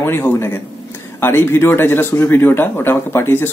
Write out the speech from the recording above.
যেমনই হোক না কেন। আর এই ভিডিওটা, যেটা শুরুর ভিডিওটা, ওটা আমাকে পাঠিয়েছে।